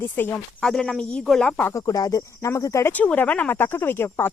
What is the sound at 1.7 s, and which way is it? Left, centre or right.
Speech, left.